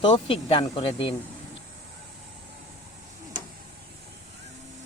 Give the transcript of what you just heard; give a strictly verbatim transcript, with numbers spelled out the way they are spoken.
তৌফিক দান করে দিন।